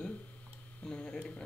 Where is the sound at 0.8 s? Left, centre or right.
Centre.